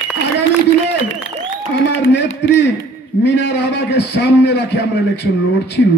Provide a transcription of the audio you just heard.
আগামী দিনে আমার নেত্রী মিনা রাভাকে সামনে রাখে আমরা ইলেকশন লড়ছি।